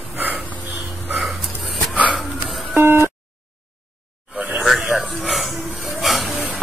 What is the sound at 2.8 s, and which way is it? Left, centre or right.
Busy signal, right.